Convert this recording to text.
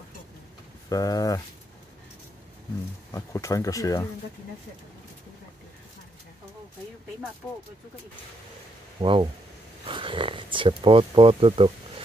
Fe. A khu thain ka hria. Wow. Chhe pawt pawt lutuk.